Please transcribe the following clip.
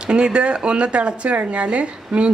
ഇനി ഇത് ഒന്ന് തിളച്ച് കഴിഞ്ഞാൽ മീൻ